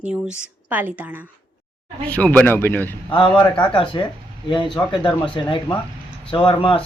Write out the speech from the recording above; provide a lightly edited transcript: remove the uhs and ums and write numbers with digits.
News, Palitana. શું બનાવ બન્યો છે? આ અમારા કાકા છે, એ અહીં ચોકીદારમાં છે નાઇટમાં. સવારમાં.